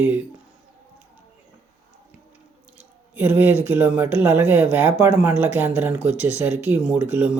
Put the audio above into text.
25 కిలోమీటర్లు. అలాగే వేపాడ మండల కేంద్రానికి వచ్చేసరికి 3 కిలోమీటర్లు.